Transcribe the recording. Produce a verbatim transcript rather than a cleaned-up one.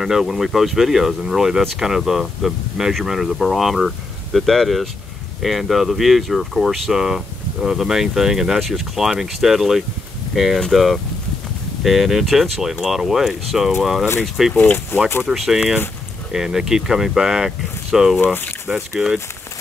To know when we post videos, and really that's kind of the, the measurement or the barometer that that is. And uh, the views are, of course, uh, uh, the main thing, and that's just climbing steadily and uh, and intensely in a lot of ways. So uh, that means people like what they're seeing and they keep coming back, so uh, that's good.